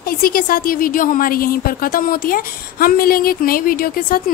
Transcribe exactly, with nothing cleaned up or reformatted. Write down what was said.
इसी के साथ ये वीडियो हमारी यहीं पर ख़त्म होती है। हम मिलेंगे एक नई वीडियो के साथ।